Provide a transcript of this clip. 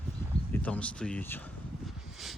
І там стоїть.